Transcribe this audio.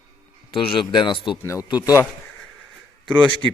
То вже буде наступне. Отут трошки.